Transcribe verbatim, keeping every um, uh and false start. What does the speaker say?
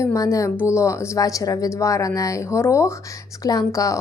У мене було з вечора відварений горох, склянка.